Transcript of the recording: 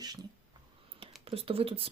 Просто ви тут.